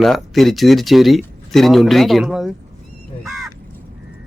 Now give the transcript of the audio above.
തിരിച്ച് തിരിച്ചേരി തിരിഞ്ഞുകൊണ്ടിരിക്കുകയാണ്.